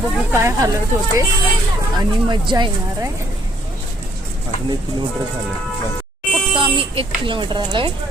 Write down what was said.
बघू काय हालत होते आणि मज्जा येणार आहे. अजून 1 किलोमीटर झालं. फक्त आम्ही 1 किलोमीटर आलोय.